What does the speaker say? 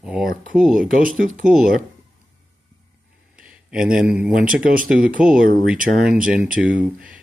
Or cooler, it goes through the cooler, and then once it goes through the cooler, it returns into